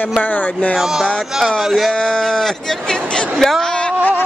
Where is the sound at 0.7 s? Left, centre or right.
Centre.